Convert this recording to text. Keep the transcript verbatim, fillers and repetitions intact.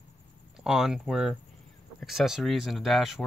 On where accessories and the dash were.